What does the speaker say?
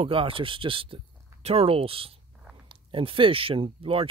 Oh gosh, there's just turtles and fish and large.